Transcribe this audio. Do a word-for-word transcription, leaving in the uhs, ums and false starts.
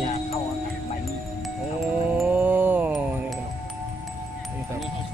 จะเข้ากับใบมีด โอ้ นี่ครับ นี่ครับ อันนี้ให้